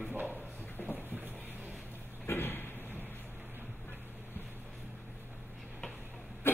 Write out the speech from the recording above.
Call this.